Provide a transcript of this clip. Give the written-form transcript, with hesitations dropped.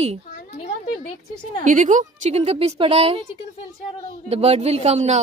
ये देखो, चिकन का पीस पड़ा है। The bird will come now.